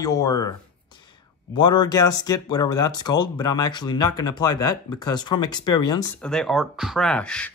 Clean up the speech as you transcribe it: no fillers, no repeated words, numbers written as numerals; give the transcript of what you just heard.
Your water gasket, whatever that's called, but I'm actually not going to apply that because from experience, they are trash.